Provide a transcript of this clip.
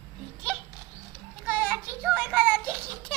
He karati tō, he karati ki te.